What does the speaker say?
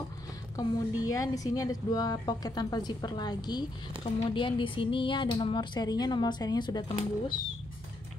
Kemudian di sini ada dua pocket tanpa zipper lagi. Kemudian di sini ya ada nomor serinya, nomor serinya sudah tembus.